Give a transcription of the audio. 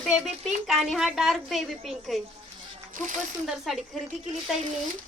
Baby pink आणि हा dark baby pink आहे. खूपच सुंदर साडी खरेदी केली ताईंनी.